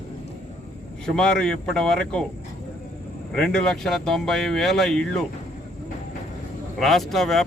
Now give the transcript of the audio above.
సుమారు ఇప్పటి వరకు 2,90,000 ఇళ్ళు రాష్ట్ర.